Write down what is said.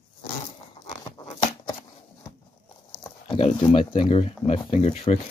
I gotta do my finger trick.